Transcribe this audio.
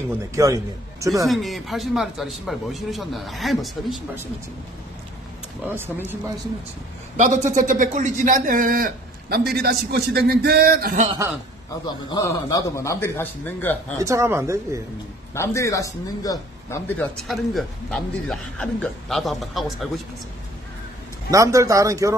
거네, 기아리님. 주변. 인생이 80만원짜리 신발 뭐 신으셨나요? 아이, 뭐 서민 신발 신었지. 뭐 서민 신발 신었지. 나도 저저저 꿀리진 않아. 남들이 다 신고 시등등등. 나도 한번, 나도 뭐 남들이 다 신는 거. 이 차 가면 안 되지. 남들이 다 신는 거, 남들이 다 차는 거, 남들이 다 하는 거, 나도 한번 하고 살고 싶었어. 남들 다 하는 결혼.